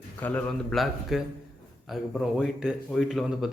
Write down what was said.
Colour வந்து block, அதுக்கப்புறம் ஒயிட்டில் வந்து.